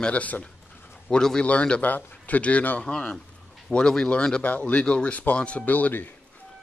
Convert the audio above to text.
Medicine? What have we learned about to do no harm? What have we learned about legal responsibility?